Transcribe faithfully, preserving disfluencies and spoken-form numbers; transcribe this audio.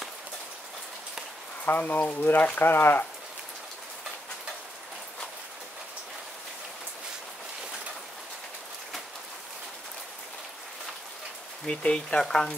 葉の裏から見ていた感